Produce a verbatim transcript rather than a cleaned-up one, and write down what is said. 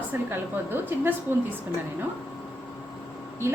అసలు కలపొద్దు. చిన్న స్పూన్ తీసుకున్నా నేను. ఇలా.